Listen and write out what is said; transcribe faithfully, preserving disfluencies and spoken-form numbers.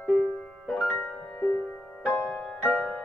(no speech)